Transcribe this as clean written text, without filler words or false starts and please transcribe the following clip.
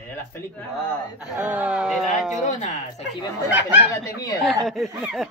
De las películas. De las Lloronas. Aquí vemos las películas de miedo.